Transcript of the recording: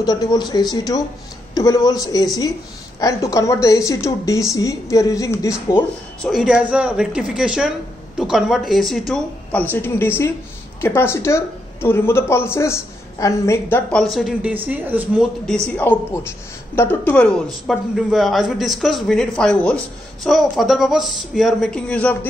230 volts AC to 12 volts AC, and to convert the AC to DC we are using this board. So it has a rectification to convert AC to pulsating DC, capacitor to remove the pulses and make that pulsating DC as a smooth DC output, that to 12 volts. But as we discussed, we need 5 volts. So for that purpose we are making use of